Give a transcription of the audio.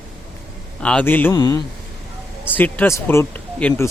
அதிலும் citrus fruit என்று.